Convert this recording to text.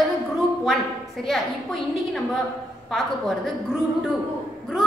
Group 1, சரியா? இப்போ இன்னைக்கு நம்ம பார்க்க போகிறது குரூப் 2. குரூப்